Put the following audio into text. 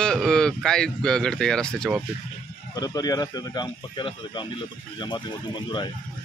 काय घडतं या रस्त्याच्या बाबतीत? खरं तर या रस्त्याचं काम, पक्क्या रस्त्याचं काम जिल्हा परिषदेच्या माध्यमातून मंजूर आहे.